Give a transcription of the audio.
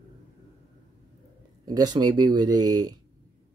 I guess maybe with the